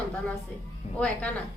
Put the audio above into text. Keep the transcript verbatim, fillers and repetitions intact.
সন্তান আছে, ও একা না।